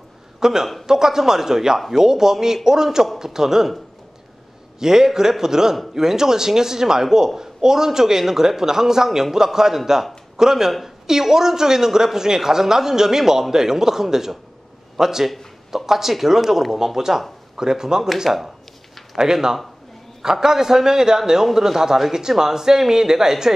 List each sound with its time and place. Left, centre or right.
0.4 s a man's voice: centre
4.7 s a man's voice: centre
18.2 s speech: centre
19.1 s a man's voice: centre